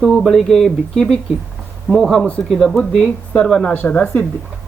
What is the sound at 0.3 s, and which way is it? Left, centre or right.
Speech, centre.